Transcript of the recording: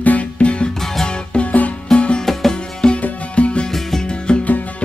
(no speech)